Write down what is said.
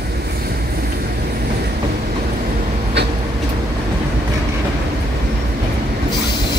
(no speech)